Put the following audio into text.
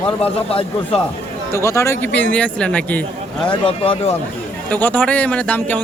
আমার বাসা পাইকগাছা। তো গত হাটে কি পেঁয়াজ নিয়ে আসছিলেন নাকি? হ্যাঁ, গত হাটেও আনছি। তো গত হাটে মানে দাম কেমন?